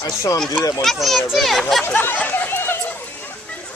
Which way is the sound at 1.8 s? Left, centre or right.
Left.